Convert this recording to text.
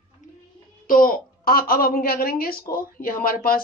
तो आप अब अपन क्या करेंगे इसको, ये हमारे पास।